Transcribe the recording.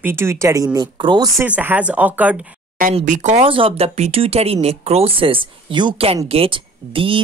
Pituitary necrosis has occurred, and because of the pituitary necrosis, you can get these.